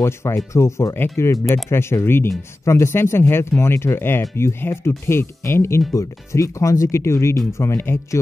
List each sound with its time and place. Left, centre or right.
0.0 s speech: left
5.9 s speech: left